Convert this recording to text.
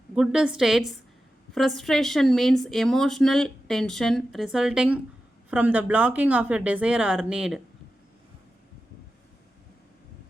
Good states, frustration means emotional tension resulting from the blocking of a desire or need.